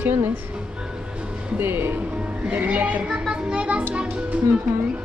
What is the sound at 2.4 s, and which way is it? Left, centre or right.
Speech, right.